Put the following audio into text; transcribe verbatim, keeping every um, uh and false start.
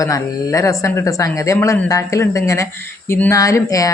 നല്ല രസമുണ്ട് കേട്ടോ. സംഗതി നമ്മൾ ഉണ്ടാക്കലുണ്ട് ഇങ്ങനെ, എന്നാലും.